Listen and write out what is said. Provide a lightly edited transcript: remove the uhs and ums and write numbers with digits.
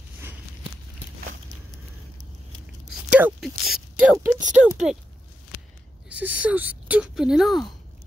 Stupid, stupid, stupid. This is so stupid and all.